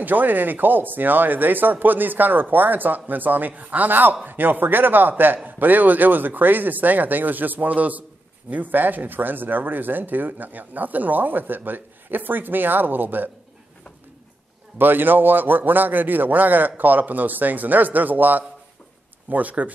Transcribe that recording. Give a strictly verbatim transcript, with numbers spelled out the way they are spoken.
Joining any cults. You know, if they start putting these kind of requirements on me, I'm out. You know, forget about that. But it was it was the craziest thing. I think it was just one of those new fashion trends that everybody was into. No, you know, nothing wrong with it, but it, it freaked me out a little bit. But you know what? We're, we're not gonna do that. We're not gonna get caught up in those things. And there's, there's a lot more scripture.